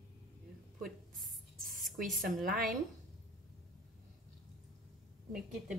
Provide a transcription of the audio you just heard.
Squeeze some lime. Make it a